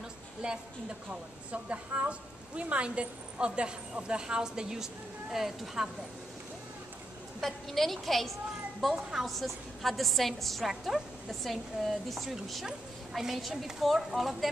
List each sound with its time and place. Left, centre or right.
0.4 s a woman's voice: centre
7.3 s a woman's voice: centre